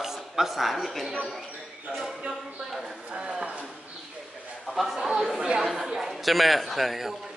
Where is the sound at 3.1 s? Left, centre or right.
Right.